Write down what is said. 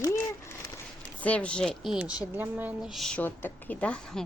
Це вже інше для мене. Що таке, да?